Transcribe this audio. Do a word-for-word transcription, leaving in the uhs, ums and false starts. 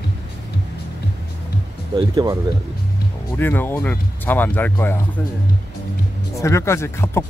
자, 이렇게 말을 해야지. 우리는 오늘 잠 안 잘 거야. 새벽까지 카톡.